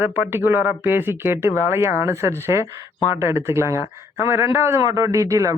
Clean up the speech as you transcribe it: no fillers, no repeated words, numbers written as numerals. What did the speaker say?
பர்டிகுலராக பேசி கேட்டு விலையை அனுசரித்து மாட்டை எடுத்துக்கலாங்க. நம்ம ரெண்டாவது மாட்டோட டீட்டெயில்.